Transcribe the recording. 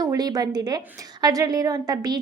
ಹುಳಿ ಬಂದಿದೆ. ಅದರಲ್ಲಿರುವಂಥ ಬೀಜ.